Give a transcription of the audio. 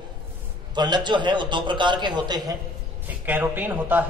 वर्णक जो है वो दो प्रकार के होते हैं, एक कैरोटीन होता है।